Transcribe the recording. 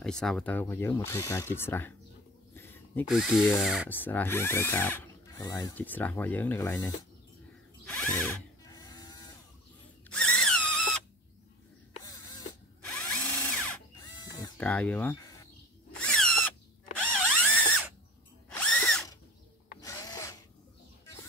Excavator របស់យើងមកធ្វើការជីកស្រះនេះគឺជាស្រះយើងត្រូវការកន្លែងជីកស្រះរបស់យើងនៅកន្លែងនេះ។ OK កាយវាមក។